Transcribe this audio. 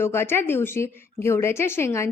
योगाच्या दिवशी घेवड्याच्या शेंगांची.